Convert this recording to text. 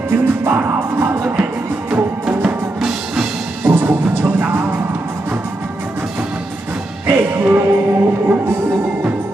등바람하네요. 조송천하 에고.